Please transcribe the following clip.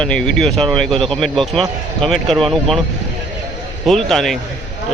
નહીં. વિડીયો સારો લાગ્યો તો કમેન્ટ બોક્સમાં કમેન્ટ કરવાનું પણ ભૂલતા નહીં. તો.